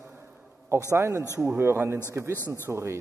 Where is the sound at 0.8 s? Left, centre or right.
Right.